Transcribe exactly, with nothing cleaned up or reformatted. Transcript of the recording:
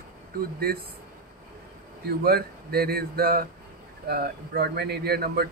To this tuber there is the uh, Brodmann area number.